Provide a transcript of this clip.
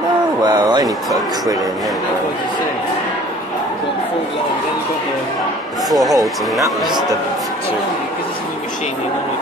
Oh well, I only put a quid in, didn't I? What you say? You've got 40 on, then you've got the four holds, and that was the two. Because it's a new machine, you normally.